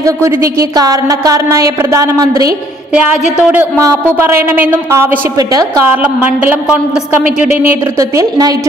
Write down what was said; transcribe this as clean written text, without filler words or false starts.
കുരുതിക്ക് കാരണക്കാരനായ പ്രധാനമന്ത്രി രാജ്യത്തോട് മാപ്പു പറയണമെന്നും ആവശ്യപ്പെട്ട് കാറളം മണ്ഡലം കോൺഗ്രസ് കമ്മിറ്റിയുടെ നേതൃത്വത്തിൽ നൈറ്റ്.